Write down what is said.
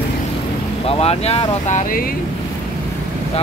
Bawaannya rotari.